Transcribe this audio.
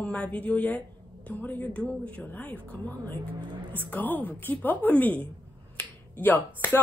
My video yet, then what are you doing with your life? Come on, like, let's go. Keep up with me. Yo, so.